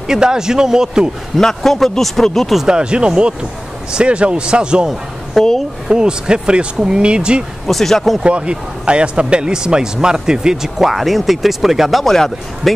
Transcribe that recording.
E da Ajinomoto. Na compra dos produtos da Ajinomoto, seja o Sazon ou os refresco Midi, você já concorre a esta belíssima Smart TV de 43 polegadas. Dá uma olhada, bem.